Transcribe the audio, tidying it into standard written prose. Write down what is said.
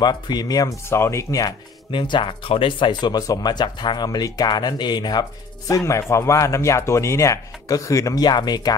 ว่า Premium Sonic เนี่ยเนื่องจากเขาได้ใส่ส่วนผสมมาจากทางอเมริกานั่นเองนะครับซึ่งหมายความว่าน้ำยาตัวนี้เนี่ยก็คือน้ำยาอเมริกา